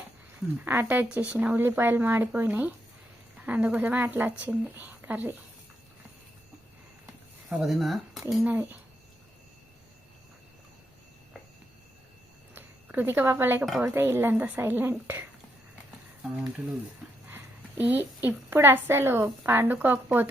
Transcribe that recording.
Attach చేసిన ఉల్లిపాయలు మాడిపోయినాయి, అందుకోసమే అట్లా వచ్చింది కర్రీ. పాప తిన్నా? తిన్నది. కృతిక పాప లేకపోతే ఇల్లంతా సైలెంట్. ఆమె ఉంటే ఇప్పుడు అస్సలు పండుకోకపోతుంది.